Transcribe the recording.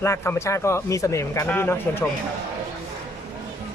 รากธรรมชาติก็มีเสน่ห์เหมือนกันนะพี่เนาะชวนชม